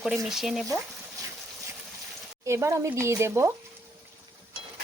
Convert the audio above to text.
করে মিশিয়ে নেব। এবার আমি দিয়ে দেব।